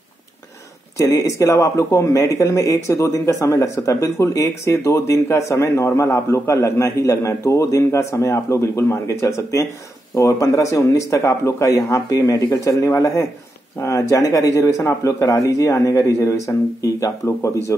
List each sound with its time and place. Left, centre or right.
0.9 s speech: left